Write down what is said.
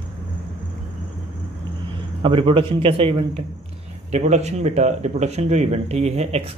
अब रिप्रोडक्शन कैसा इवेंट है? रिप्रोडक्शन बेटा, रिप्रोडक्शन जो इवेंट है ये है एक्स।